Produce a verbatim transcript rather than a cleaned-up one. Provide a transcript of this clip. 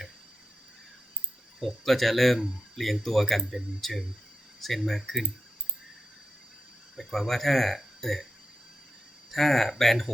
หก ก็จะเริ่มเรียงตัวกันเป็นเชิงเส้นมากขึ้น หมายความว่าถ้าเนี่ย ถ้า band